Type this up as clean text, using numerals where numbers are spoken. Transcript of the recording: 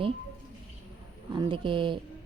అందుకే.